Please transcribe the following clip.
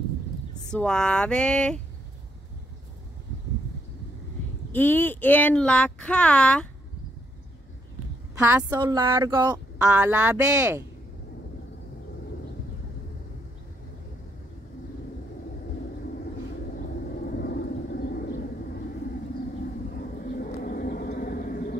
Suave. Y en la K, paso largo a la B.